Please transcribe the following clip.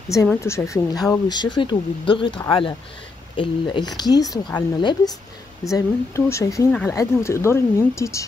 زي ما أنتم شايفين الهواء بيشفط وبيتضغط على الكيس وعلى الملابس زي ما أنتم شايفين، على قد ما تقدري ان انت.